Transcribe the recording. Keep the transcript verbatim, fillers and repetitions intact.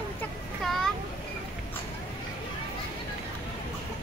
Cekat.